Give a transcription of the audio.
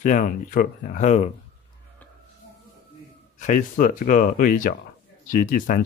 这样理住，然后黑色这个鳄鱼角接第三。